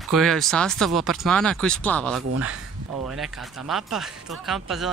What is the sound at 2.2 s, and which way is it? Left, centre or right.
Speech, right.